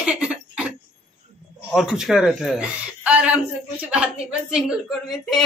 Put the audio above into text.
और कुछ कह रहे थे? और हमसे कुछ बात नहीं, बस सिंगल कोड में थे।